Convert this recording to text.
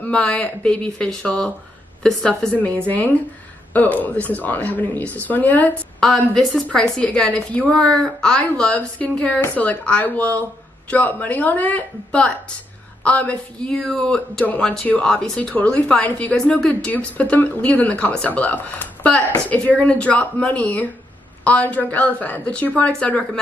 My Babyfacial. This stuff is amazing. Oh, this is on. I haven't even used this one yet. This is pricey. Again, if you are, I love skincare, so like I will drop money on it, but if you don't want to, obviously totally fine. If you guys know good dupes, leave them in the comments down below. But if you're gonna drop money on Drunk Elephant, the two products I'd recommend.